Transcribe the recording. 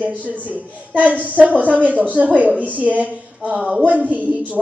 件事情，但生活上面总是会有一些问题阻。